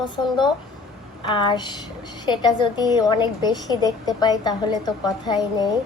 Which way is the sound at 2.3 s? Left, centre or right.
Centre.